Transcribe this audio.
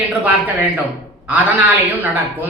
என்று பார்க்க வேண்டும். அதனாலேயும் நடக்கும்.